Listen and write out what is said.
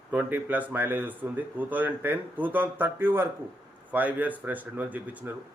20+ mileage వస్తుంది. 2010, 2030 వరకు 5 years fresh renewal చేయించినారు.